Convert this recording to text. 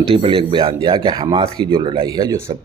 पर एक बयान दिया कि हमास की जो लड़ाई है, जो सब।